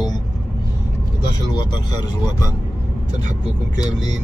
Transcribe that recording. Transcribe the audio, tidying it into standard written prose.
داخل الوطن خارج الوطن، تنحبوكم كاملين.